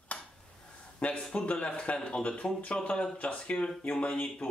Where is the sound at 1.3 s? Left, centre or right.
Left.